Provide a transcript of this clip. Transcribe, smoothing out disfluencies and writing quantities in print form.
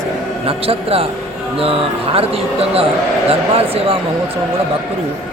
నక్షత్ర హారతియుక్తంగా దర్బార్ సేవా మహోత్సవం కూడా భక్తులు.